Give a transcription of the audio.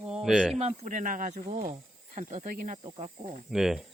네. 씨만 뿌려놔가지고 산더덕이나 똑같고. 네.